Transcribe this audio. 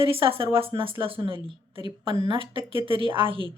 जरी सासरवास नसला सुनली तरी 50% तरी आहे.